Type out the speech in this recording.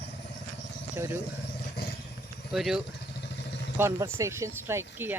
ഒരു conversation strike ചെയ്യാൻ.